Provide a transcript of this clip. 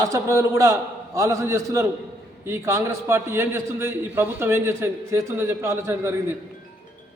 రాష్ట్ర ప్రజలు కూడా ఆలోచన చేస్తున్నారు, ఈ కాంగ్రెస్ పార్టీ ఏం చేస్తుంది, ఈ ప్రభుత్వం ఏం చేస్తుందని చెప్పి ఆలోచన జరిగింది.